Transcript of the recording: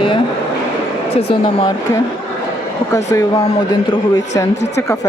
Це зона марки. Показую вам один торговий центр. Це кафе.